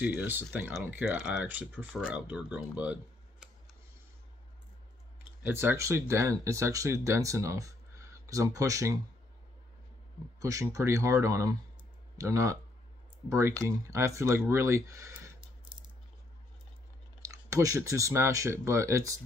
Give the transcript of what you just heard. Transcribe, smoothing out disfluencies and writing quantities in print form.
See, here's the thing, I don't care. I actually prefer outdoor grown bud. It's actually dense. It's actually dense enough because I'm pushing pretty hard on them. They're not breaking. I have to like really push it to smash it, but it's